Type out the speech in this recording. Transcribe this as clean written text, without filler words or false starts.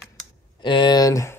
And